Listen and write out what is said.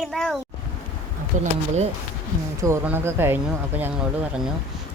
അപ്പോൾ നമ്മൾ ചോറൂണൊക്കെ കഴിഞ്ഞു. അപ്പോൾ ഞങ്ങളോട് പറഞ്ഞു.